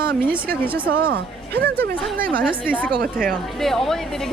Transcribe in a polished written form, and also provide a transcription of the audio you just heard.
미니 씨가 계셔서 편한 점이 상당히 많을 수도 있을 것 같아요. 네, 어머니들이.